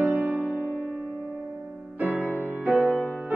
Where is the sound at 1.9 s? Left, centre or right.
Right.